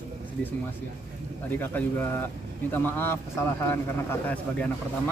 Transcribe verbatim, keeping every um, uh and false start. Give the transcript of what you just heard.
Sedih semua sih. Tadi kakak juga minta maaf kesalahan karena kakak sebagai anak pertama.